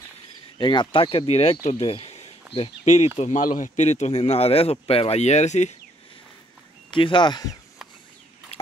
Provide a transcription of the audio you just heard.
En ataques directos de espíritus, malos espíritus ni nada de eso. Pero ayer sí, quizás.